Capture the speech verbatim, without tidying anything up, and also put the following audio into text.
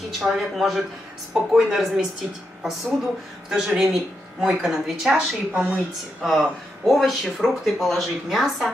Человек может спокойно разместить посуду, в то же время мойка на две чаши и помыть э, овощи, фрукты, положить мясо.